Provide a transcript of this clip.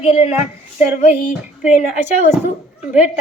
गेले ना तर वही, पेन अशा वस्तू भेटतात.